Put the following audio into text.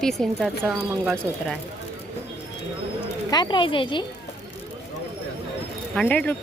30 इंचाचं मंगळसूत्र आहे. काय प्राईज आहे याची? 100.